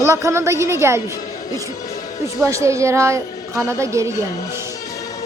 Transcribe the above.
Allah, Kanada yine gelmiş. Üç başlı ejderha Kanada geri gelmiş.